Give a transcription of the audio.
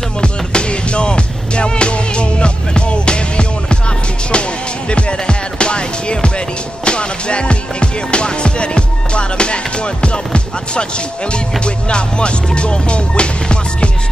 Similar to Vietnam. Now we all grown up and old and be on the cops control. They better have the riot gear ready, trying to back me and get rock steady. By the Mac 1 double, I touch you and leave you with not much to go home with. My skin is